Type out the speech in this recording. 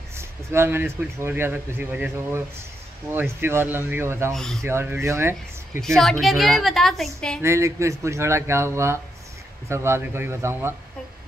उसके बाद मैंने स्कूल छोड़ दिया था किसी वजह से। वो हिस्ट्री बहुत लंबी है, बताऊँ किसी और वीडियो में कि क्यों स्कूल छोड़ा। शॉर्ट करके भी बता सकते हैं। नहीं, क्यों स्कूल छोड़ा, क्या हुआ, सब बाद में कभी बताऊँगा।